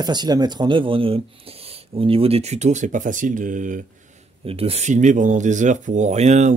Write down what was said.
Facile à mettre en œuvre au niveau des tutos, c'est pas facile de filmer pendant des heures pour rien.